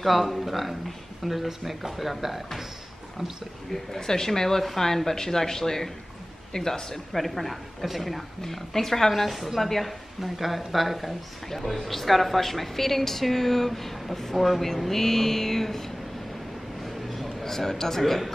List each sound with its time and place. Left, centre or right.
0.0 s speech: centre
3.7 s a woman's voice: centre
7.1 s speech: centre
8.4 s a woman's voice: centre
16.8 s a sound: centre